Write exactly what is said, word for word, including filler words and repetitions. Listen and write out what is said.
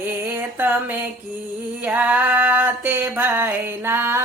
તમે કિયા તે ભાઈના.